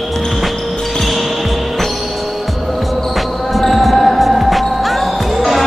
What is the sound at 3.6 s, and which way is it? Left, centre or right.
Music, centre.